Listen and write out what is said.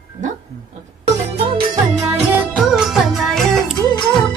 No? Okay.